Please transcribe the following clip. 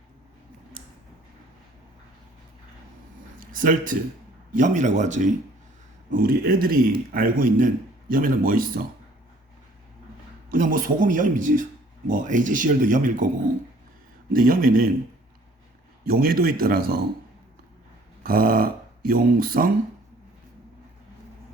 Salt, 염이라고 하지. 우리 애들이 알고 있는 염에는 뭐 있어? 그냥 뭐 소금이 염이지. 뭐 AgCl도 염일 거고. 근데 염에는 용해도에 따라서 가용성,